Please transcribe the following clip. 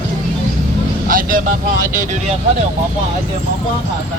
ไอเจมาพอไอเจดูเรียข้าวเหนียวมะม่วงไอเจมะม่วงค่ะ